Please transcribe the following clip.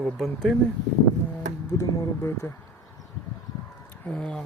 Бантини будемо робити.